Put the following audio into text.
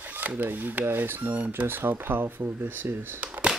so that you guys know just how powerful this is.